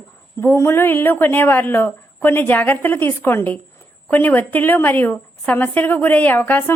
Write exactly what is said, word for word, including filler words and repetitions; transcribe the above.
భూములు, ఇల్లు కొనేవారిలో కొన్ని జాగ్రత్తలు తీసుకోండి. కొన్ని ఒత్తిళ్లు మరియు సమస్యలకు గురయ్యే అవకాశం.